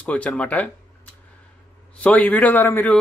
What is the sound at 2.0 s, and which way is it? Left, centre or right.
Speech, left.